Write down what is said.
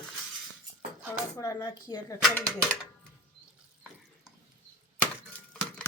થોડા થોડા નાખીએ એટલે ઠરી જાય.